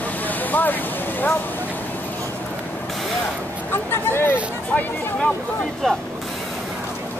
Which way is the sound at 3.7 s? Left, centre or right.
Left.